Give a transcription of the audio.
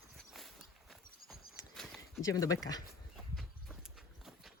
Idziemy do Beka.